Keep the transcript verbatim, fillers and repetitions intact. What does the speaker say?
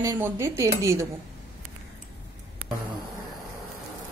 এর মধ্যে তেল দিয়ে দেবো।